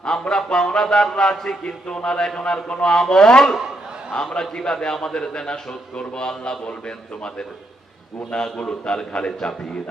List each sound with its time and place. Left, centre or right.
0.0 s a man's voice: centre
8.6 s a man's voice: centre